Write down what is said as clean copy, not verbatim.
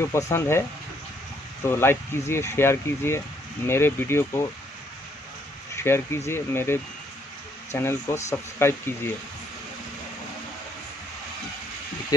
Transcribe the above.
पसंद है तो लाइक कीजिए, शेयर कीजिए, मेरे वीडियो को शेयर कीजिए, मेरे चैनल को सब्सक्राइब कीजिए। देखिए।